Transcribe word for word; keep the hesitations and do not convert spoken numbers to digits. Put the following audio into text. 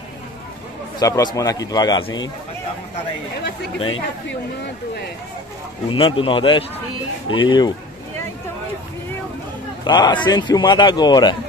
Se aproximando aqui devagarzinho. É você que Bem. Fica filmando, é? O Nando do Nordeste? Sim. Eu. E aí, então me filme. Tá sendo filmado agora.